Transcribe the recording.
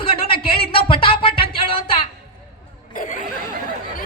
ನಾ ಕೇಳಿದ್ನ ಪಟಾಪಟ್ ಅಂತ ಹೇಳು ಅಂತ.